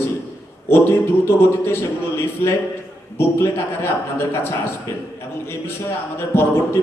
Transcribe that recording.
অতি দ্রুত গতিতে সেগুলো লিফলেট, বুকলেট আকারে আপনাদের কাছে আসবেন এবং এ বিষয়ে আমাদের পরবর্তী।